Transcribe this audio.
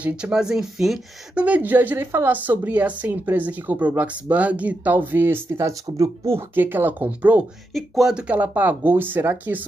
Gente, mas enfim, no vídeo de hoje irei falar sobre essa empresa que comprou Bloxburg, talvez tentar descobrir o porquê que ela comprou e quanto que ela pagou e será que isso